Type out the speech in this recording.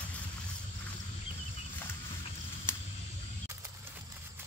(no speech)